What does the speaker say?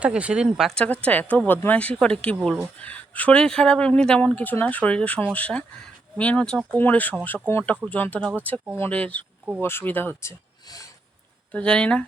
থাকে সেদিন বাচ্চা কাচ্চা এত বদমাইশি করে কি বলবো। শরীর খারাপ এমনি তেমন কিছু না, শরীরের সমস্যা মেন হচ্ছে আমার কোমরের সমস্যা। কোমরটা খুব যন্ত্রণা করছে, কোমরের খুব অসুবিধা হচ্ছে। তো জানি না।